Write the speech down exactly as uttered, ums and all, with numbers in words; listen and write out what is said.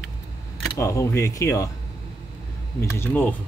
Ó, vamos ver aqui, ó. Vou medir de novo.